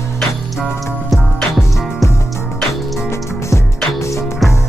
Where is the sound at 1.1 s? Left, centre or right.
Centre.